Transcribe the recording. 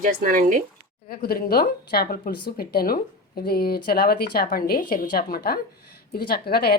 చేస్తున్నానండి. చక్కగా కుదిరిందో చేపల పులుసు పెట్టాను. ఇది చలావతి చేప అండి, చెరువు చేప మాట. ఇది చక్కగా తయారు.